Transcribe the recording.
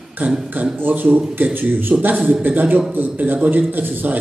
Can also get to you. So that is a pedagogic exercise.